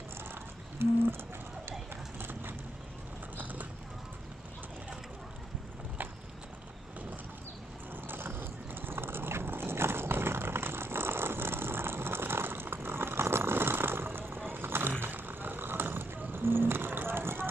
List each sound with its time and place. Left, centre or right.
0.3 s a sound: right
1.7 s clip-clop: right
3.3 s clip-clop: right
7.9 s vehicle: right